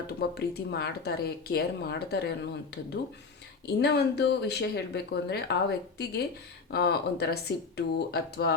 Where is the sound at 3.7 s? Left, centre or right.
Left.